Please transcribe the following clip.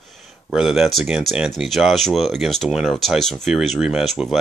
Whether that's against Anthony Joshua, against the winner of Tyson Fury's rematch with